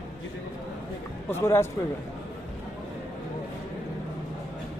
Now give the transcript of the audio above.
उसको रेस्ट पे।